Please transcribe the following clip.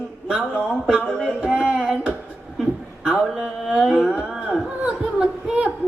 มึงร้องไป เอาเลยแฟนเอาเลย พ่อที่มันเทพ